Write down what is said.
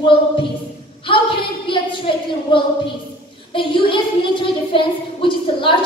World peace. How can it be a threat to the world peace? The US military defense, which is the largest